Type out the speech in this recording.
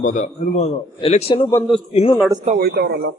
ಅನ್ಬೋದು. ಎಲೆಕ್ಷನ್ ಬಂದು ಇನ್ನೂ ನಡೆಸ್ತಾ ಹೋಯ್ತವ್ರಲ್ಲ.